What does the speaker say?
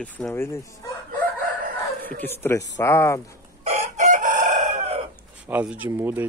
Senão eles ficam estressados. Fase de muda.